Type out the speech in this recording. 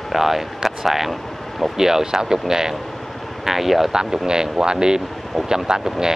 Rồi khách sạn 1 giờ 60.000, 2 giờ 80.000, qua đêm 180.000.